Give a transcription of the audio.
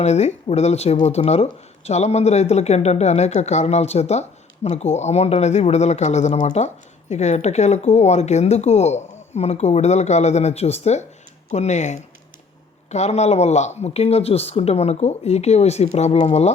అనేది విడుదల చేయబోతున్నారు. చాలామంది రైతులకి ఏంటంటే అనేక కారణాల చేత మనకు అమౌంట్ అనేది విడుదల కాలేదన్నమాట. ఇక ఎట్టకేలకు వారికి ఎందుకు మనకు విడుదల కాలేదనేది చూస్తే కొన్ని కారణాల వల్ల, ముఖ్యంగా చూసుకుంటే మనకు ఈకేవైసీ ప్రాబ్లం వల్ల.